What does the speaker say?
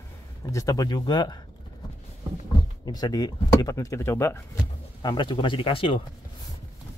Adjustable juga. Ini bisa dilipat, nanti kita coba. Armrest juga masih dikasih loh.